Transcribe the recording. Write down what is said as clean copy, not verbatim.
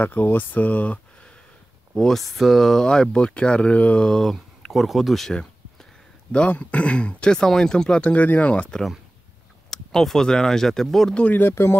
Dacă o să aibă chiar corcodușe. Da? Ce s-a mai întâmplat în grădina noastră? Au fost rearanjate bordurile pe